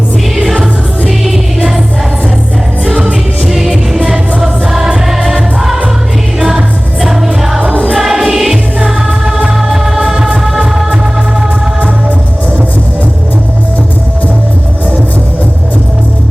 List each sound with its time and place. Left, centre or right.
0.4 s music: centre
2.9 s music: right
3.4 s music: centre
3.7 s music: centre
7.0 s music: centre
7.6 s music: right
7.9 s music: centre